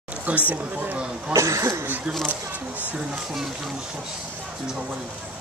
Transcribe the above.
Thank for the kindness that he's given us, getting us from New Zealand across to Hawaii.